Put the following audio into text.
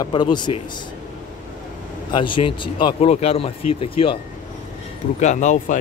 Para vocês. A gente, ó, colocaram uma fita aqui, ó, pro canal.